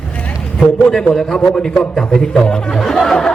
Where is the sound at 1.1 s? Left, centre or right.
Centre.